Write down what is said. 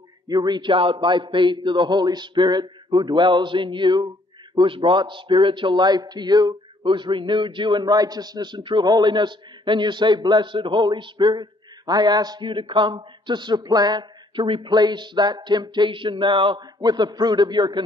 You reach out by faith to the Holy Spirit who dwells in you, who's brought spiritual life to you, who's renewed you in righteousness and true holiness. And you say, Blessed Holy Spirit, I ask you to come to supplant, to replace that temptation now with the fruit of your